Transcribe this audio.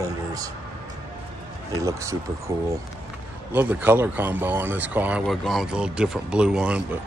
Fenders. They look super cool. Love the color combo on this car. I would have gone with a little different blue on it, but